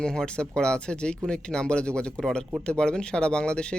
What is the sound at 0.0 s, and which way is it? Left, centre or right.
Speech, centre.